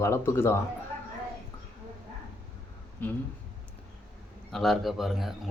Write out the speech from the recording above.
வளர்ப்புக்கு தான். நல்லா இருக்கா பாருங்கள்.